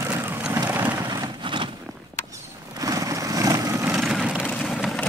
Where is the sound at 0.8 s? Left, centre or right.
Right.